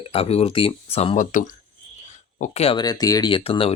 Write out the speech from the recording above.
അഭിവൃദ്ധിയും സമ്പത്തും ഒക്കെ അവരെ തേടിയെത്തുന്ന.